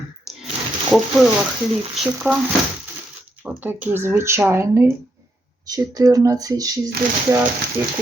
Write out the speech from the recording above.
Купила хлібчика, отакий звичайний, 14,60, і